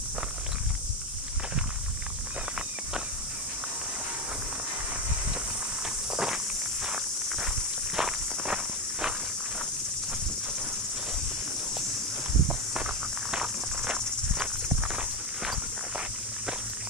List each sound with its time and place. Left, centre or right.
6.1 s walk: centre
12.4 s walk: right